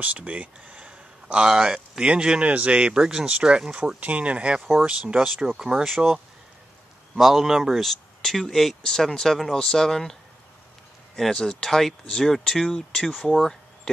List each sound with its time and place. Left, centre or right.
0.0 s speech: right
0.8 s a man's voice: centre
4.6 s speech: centre
4.8 s speech: right
5.4 s speech: centre
6.0 s speech: centre
7.2 s speech: centre
11.1 s speech: centre